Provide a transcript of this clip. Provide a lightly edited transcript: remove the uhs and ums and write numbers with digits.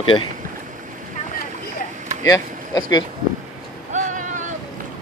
Okay. How about here? Yeah, that's good.